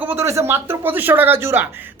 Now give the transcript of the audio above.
কবুতর রয়েছে মাত্র 2500 টাকা জোড়া।